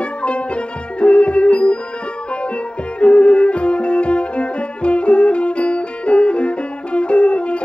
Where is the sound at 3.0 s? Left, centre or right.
Left.